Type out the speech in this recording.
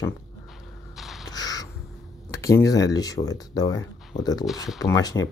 Так я не знаю, для чего это. Давай, вот это лучше, помощнее.